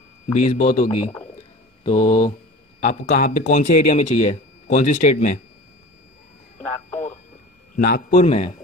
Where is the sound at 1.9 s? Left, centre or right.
Left.